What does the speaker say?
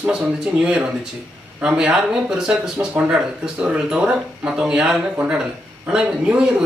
Christmas வந்துச்சு, new year வந்துச்சு. நம்ம யாருமே பெருசாக கிறிஸ்மஸ் கொண்டாடலை, கிறிஸ்தவர்கள் தவிர மற்றவங்க யாருமே கொண்டாடலை. ஆனால் இப்போ நியூ இயர்.